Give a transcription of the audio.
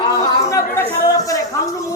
మూసుకున్నా కూడా కలదప్పలే. కళ్ళు.